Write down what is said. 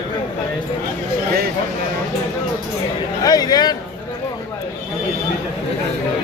જય.